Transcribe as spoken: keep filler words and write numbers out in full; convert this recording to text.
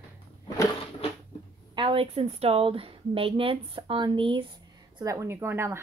Alex installed magnets on these so that when you're going down the